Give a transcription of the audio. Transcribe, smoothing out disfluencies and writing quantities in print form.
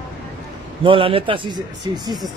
No, la neta sí se.